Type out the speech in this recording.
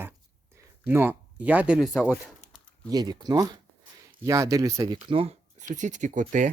Но я дивлюся, от є вікно, я дивлюся вікно, сусідські коти.